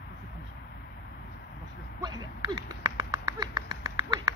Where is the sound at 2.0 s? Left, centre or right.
Centre.